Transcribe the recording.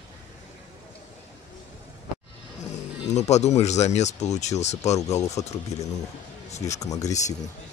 Ну, подумаешь, замес получился, пару голов отрубили. Ну, слишком агрессивно.